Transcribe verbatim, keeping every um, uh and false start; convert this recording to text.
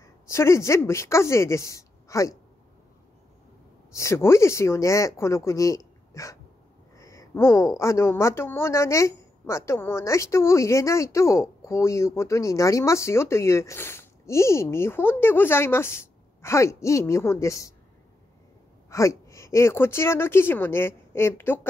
それ全部非課税です。はい。すごいですよね、この国。もう、あの、まともなね、まともな人を入れないと、こういうことになりますよという、いい見本でございます。はい、いい見本です。はい。えー、こちらの記事もね、えー、どっか